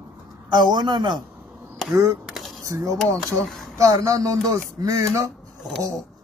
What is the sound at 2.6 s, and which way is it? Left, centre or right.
Speech, right.